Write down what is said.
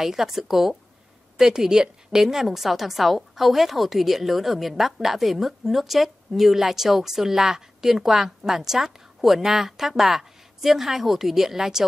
Gặp sự cố. Về thủy điện, đến ngày 6 tháng 6, hầu hết hồ thủy điện lớn ở miền Bắc đã về mức nước chết như Lai Châu, Sơn La, Tuyên Quang, Bản Chát, Hủa Na, Thác Bà. Riêng hai hồ thủy điện Lai Châu.